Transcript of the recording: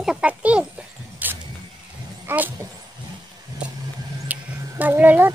Kapatid. At magluluto.